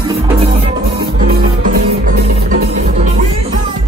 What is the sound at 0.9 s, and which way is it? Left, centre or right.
Music, right.